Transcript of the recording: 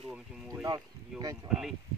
រួមជាមួយយោមប៉ូលីស។